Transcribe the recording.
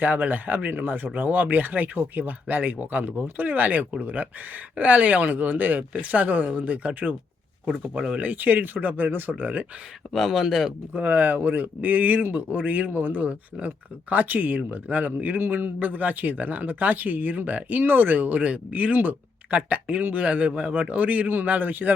தேவையில்ல அப்படின்ற மாதிரி சொல்கிறாங்க. ஓ அப்படியா, ரைட், ஓகேவா, வேலைக்கு உக்காந்துக்கோன்னு சொல்லி வேலையை கொடுக்குறார். வேலையை அவனுக்கு வந்து பெருசாக வந்து கற்று கொடுக்கப்படவில்லை. சரின்னு சொல்லிட்டு அப்புறம் என்ன சொல்கிறாரு, அந்த ஒரு இரும்பை வந்து காய்ச்சி இரும்பு, அது நல்ல இரும்புன்றது காய்ச்சி தானே, அந்த காய்ச்சி இரும்பை இன்னொரு ஒரு இரும்பு கட்டை, இரும்பு அது ஒரு இரும்பு மேலே வச்சு தான்.